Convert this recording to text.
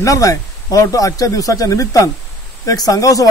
नाही. मला वाटतं आजच्या दिवसाच्या निमित्तानं एक सांगावंसं.